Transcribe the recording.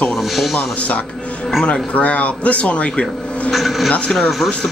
Totem. Hold on a sec. I'm gonna grab this one right here. And that's gonna reverse the